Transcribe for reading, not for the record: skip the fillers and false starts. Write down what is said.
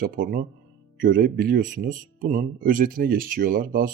Raporunu görebiliyorsunuz. Bunun özetine geçiyorlar. Daha